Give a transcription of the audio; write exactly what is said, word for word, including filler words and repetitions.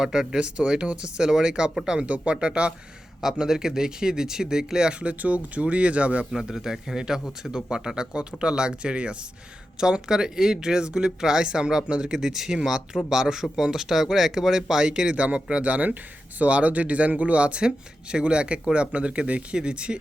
Dress. তো এটা হচ্ছে সালোয়ারের কাপড়টা। আমি দোপাট্টাটা আপনাদেরকে দেখিয়ে দিচ্ছি, দেখলে আসলে চোখ জুড়িয়ে যাবে আপনাদের। দেখেন, এটা হচ্ছে দোপাট্টাটা কতটা লাক্সারিয়াস, চমৎকার। এই ড্রেসগুলি প্রাইস আমরা আপনাদেরকে দিচ্ছি মাত্র বারোশো পঞ্চাশ টাকা করে, একেবারে পাইকারি দাম, আপনারা জানেন। সো আরও যে ডিজাইনগুলো আছে সেগুলো এক এক করে আপনাদেরকে দেখিয়ে দিচ্ছি।